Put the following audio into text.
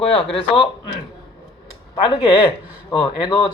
거야. 그래서 빠르게 에너지.